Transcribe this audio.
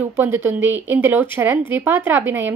రూపొందుతుంది. ఇందులో చరణ్ ద్విపాత్రాభినయం.